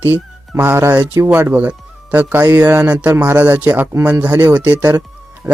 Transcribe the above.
ती महाराजाची वाट बघत. तर काही वेळानंतर महाराजाचे आगमन झाले होते. तर.